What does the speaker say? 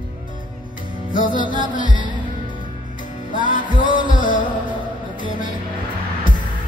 'Cause there's nothing like your love to give me.